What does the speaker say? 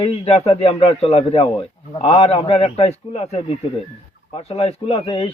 এই রাস্তা দিয়ে আমরা চলাফেরা হয়। আর আমরা একটা স্কুল আছে ভিতরে, পাঠশালা স্কুল আছে। এই।